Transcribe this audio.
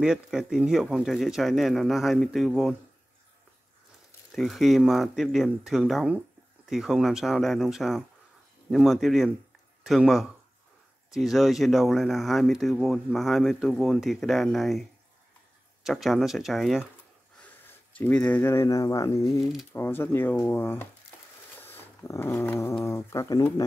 Biết cái tín hiệu phòng cháy chữa cháy này là nó 24V. Thì khi mà tiếp điểm thường đóng thì không làm sao, đèn không sao. Nhưng mà tiếp điểm thường mở thì rơi trên đầu này là 24V, mà 24V thì cái đèn này chắc chắn nó sẽ cháy nhé. Chính vì thế cho nên là bạn ấy có rất nhiều các cái nút này.